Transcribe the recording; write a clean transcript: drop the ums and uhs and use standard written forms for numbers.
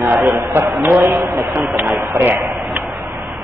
រឿងពិតមួយនៅក្នុងសម័យព្រះ។